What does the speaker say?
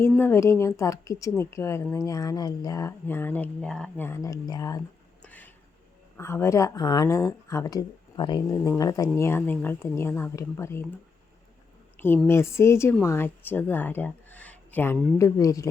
കഴിയുന്നവരെ ഞാൻ തർക്കിച്ച് നിൽക്കുമായിരുന്നു, ഞാനല്ല, ഞാനല്ല, ഞാനല്ല എന്ന്. അവർ ആണ്, അവർ പറയുന്നു നിങ്ങൾ തന്നെയാണ്, നിങ്ങൾ തന്നെയാണെന്ന് അവരും പറയുന്നു. ഈ മെസ്സേജ് മായ്ച്ചത് ആരാ? രണ്ട് പേരിൽ.